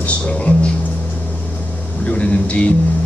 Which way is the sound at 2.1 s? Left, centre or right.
Left.